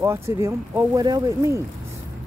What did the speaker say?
Or to them, or whatever it means.